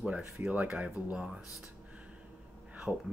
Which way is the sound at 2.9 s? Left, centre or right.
Centre.